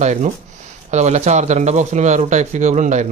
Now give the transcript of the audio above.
ഉണ്ടായിരുന്നു. അതുപോലെ ചാർജറിന്റെ ബോക്സിലും വേറൊരു type C cable ഉണ്ടായിരുന്നു.